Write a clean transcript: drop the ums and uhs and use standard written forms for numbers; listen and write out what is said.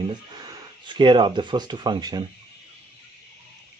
Square of the first function.